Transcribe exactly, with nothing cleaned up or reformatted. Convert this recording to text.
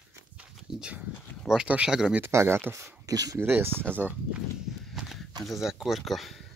Így vastagságra mit vág át a kis fűrész? Ez, a, ez az ekkorka.